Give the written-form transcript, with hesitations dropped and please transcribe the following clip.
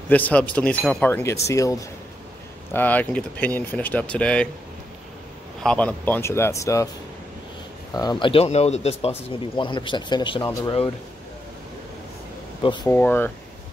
This hub still needs to come apart and get sealed. I can get the pinion finished up today. Hop on a bunch of that stuff. I don't know that this bus is going to be 100% finished and on the road before.